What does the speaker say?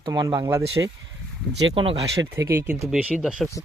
বর্তমান বাংলাদেশে যে কোনো ঘাসের থেকেই কিন্তু বেশি। দর্শক।